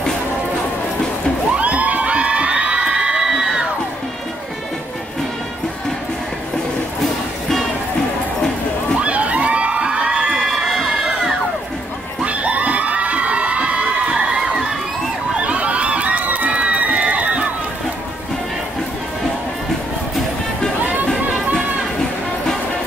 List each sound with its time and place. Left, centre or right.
1.6 s crowd: right
9.0 s crowd: right; by 11.3 s centre
12.2 s children shouting: right
15.3 s crowd: right
20.8 s music: right